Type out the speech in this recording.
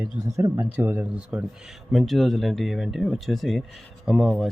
చూసినా సరే మంచి రోజులు చూసుకోండి. మంచి రోజులు అంటే ఏవంటే వచ్చేసి అమావాస్య.